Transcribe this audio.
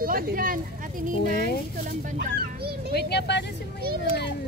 Huwag dyan, Ate Nina, dito lang banda. Wait nga, paalisin mo yun muna.